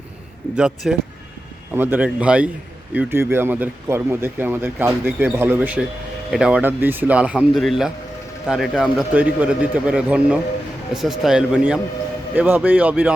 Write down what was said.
যাচ্ছে আমাদের এক ভাই ইউটিউবে আমাদের কর্ম দেখে, আমাদের কাজ দেখে ভালোবেসে এটা অর্ডার দিয়েছিল। আলহামদুলিল্লাহ, তার এটা আমরা তৈরি করে দিতে পেরে ধন্য। এসএসটা অ্যালুমিনিয়াম। এভাবেই অবিরাম।